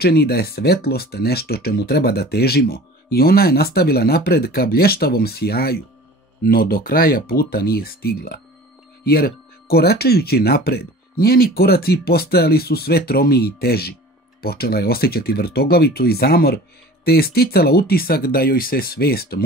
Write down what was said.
Učeni da je svetlost nešto čemu treba da težimo i ona je nastavila napred ka blještavom sjaju, no do kraja puta nije stigla. Jer, koračajući napred, njeni koraci postajali su sve tromiji i teži. Počela je osjećati vrtoglavicu i zamor, te je sticala utisak da joj se svest.